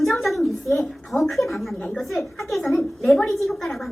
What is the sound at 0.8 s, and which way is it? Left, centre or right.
A woman's voice, centre.